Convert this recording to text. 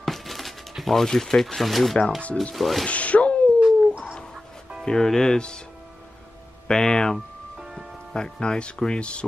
Why would you fake some New Balances? But sure, here it is. Bam. That nice green.